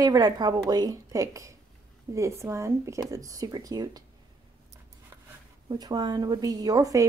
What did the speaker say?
Favorite, I'd probably pick this one because it's super cute. Which one would be your favorite?